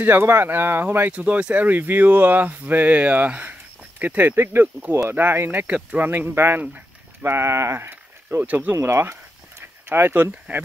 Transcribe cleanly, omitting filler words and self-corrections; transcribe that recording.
Xin chào các bạn, hôm nay chúng tôi sẽ review về cái thể tích đựng của đai Naked Running Band và độ chống rung của nó. Hi Tuấn, em.